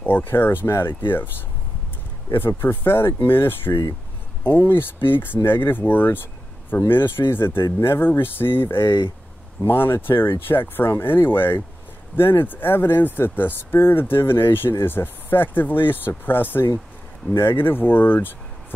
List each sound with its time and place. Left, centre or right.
0.0 s speech: left
2.3 s speech: left